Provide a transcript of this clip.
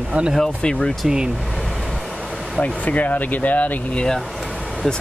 Unhealthy routine. If I can figure out how to get out of here, this